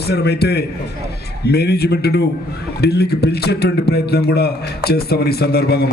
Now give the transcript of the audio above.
అవసరమైతే మేనేజ్మెంట్ను ఢిల్లీకి పిలిచేటువంటి ప్రయత్నం కూడా చేస్తామని సందర్భంగా.